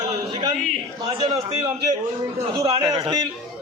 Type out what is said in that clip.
श्रीकांत महाजन असतील, आमचे मधु राणे असतील.